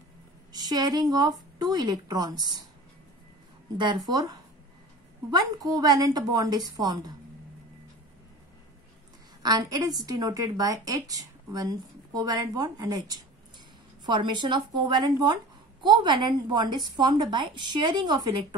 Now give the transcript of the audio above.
Sharing of two electrons. Therefore, one covalent bond is formed and it is denoted by H, one covalent bond and H. Formation of covalent bond. Covalent bond is formed by sharing of electrons.